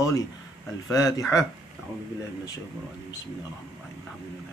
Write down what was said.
Al-Fatihah. A'udzu billahi minasyaitonir rajim. Bismillahirrahmanirrahim. Alhamdulillah.